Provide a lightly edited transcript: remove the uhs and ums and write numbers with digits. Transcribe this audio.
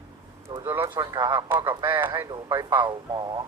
หนูโดนรถชนขาหักพ่อกับแม่ให้หนูไปเป่าหมอ